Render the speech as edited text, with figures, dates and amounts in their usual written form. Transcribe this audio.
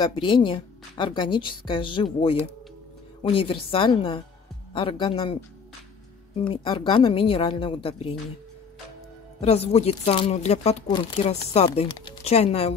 Удобрение органическое живое, универсальное органоминеральное удобрение. Разводится оно для подкормки рассады. Чайная.